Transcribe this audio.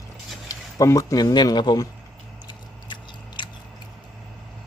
ปลาหมึกเน้นๆครับผม